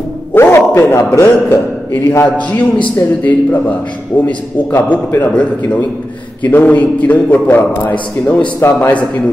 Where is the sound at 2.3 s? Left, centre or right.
Centre.